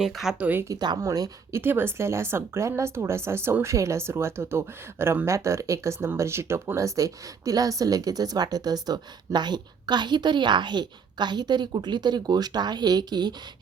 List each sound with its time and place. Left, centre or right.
0.0 s speech: centre
0.3 s speech: right
0.7 s a woman's voice: right
1.0 s a woman's voice: right
1.5 s a woman's voice: right